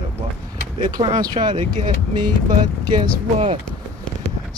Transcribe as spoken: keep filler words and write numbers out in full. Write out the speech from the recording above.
What? The clowns try to get me, but guess what?